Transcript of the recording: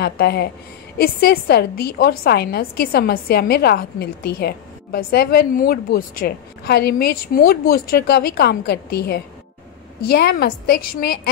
आता है। इससे सर्दी और साइनस की समस्या में राहत मिलती है। Number 7, mood booster. हरी मिर्च मूड बूस्टर का भी काम करती है। यह मस्तिष्क में